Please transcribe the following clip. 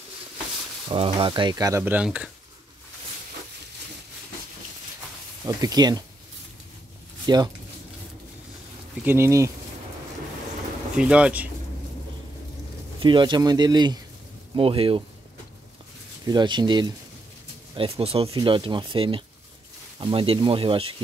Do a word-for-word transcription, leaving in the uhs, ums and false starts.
Ó a vaca aí, cara branca. Ó o pequeno. Aqui, ó. Pequenininho. Filhote. Filhote, a mãe dele morreu. Filhotinho dele. Aí ficou só o filhote, uma fêmea. A mãe dele morreu, acho que.